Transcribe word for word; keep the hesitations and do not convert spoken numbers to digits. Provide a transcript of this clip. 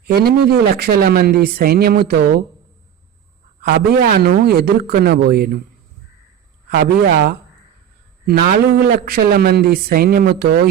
ఎనిమిది లక్షల మంది సైన్యముతో అబియాను ఎదుర్కొనబోయెను. అబియా నాలుగు లక్షల మంది సైన్యముతో.